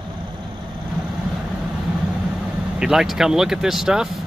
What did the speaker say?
If you'd like to come look at this stuff,